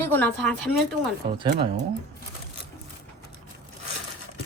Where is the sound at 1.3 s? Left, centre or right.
Centre.